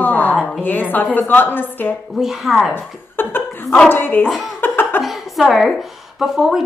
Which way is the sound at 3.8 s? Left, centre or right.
Left.